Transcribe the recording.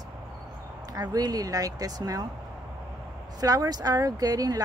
I really like the smell. Flowers are getting